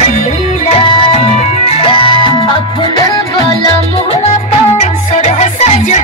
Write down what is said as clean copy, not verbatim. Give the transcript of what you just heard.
अपना बलमुआ।